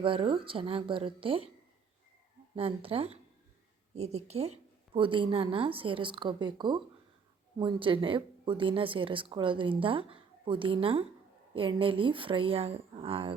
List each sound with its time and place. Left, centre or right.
0.0 s speech: centre
2.6 s speech: right